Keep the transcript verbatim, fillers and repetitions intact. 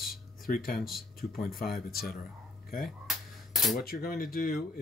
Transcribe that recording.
three tenths, two point five, et cetera. Okay? So what you're going to do